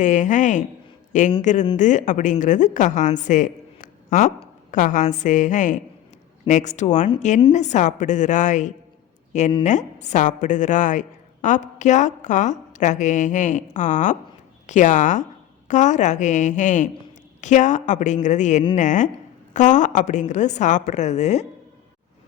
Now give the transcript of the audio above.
High. எங்கிருந்து அப்படிங்கிறது கஹான் சே. App கஹான் சே high. Next one, என்ன சாப்பிடுகிறாய்? என்ன சாப்பிடுகிறாய்? ஆப் கியா கா ரகே ஹை. ஆப் கியா கா ரகே ஹை. கியா அப்படிங்கிறது என்ன, கா அப்படிங்கிறது சாப்பிட்றது.